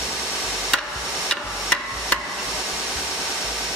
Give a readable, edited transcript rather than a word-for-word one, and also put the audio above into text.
(no speech)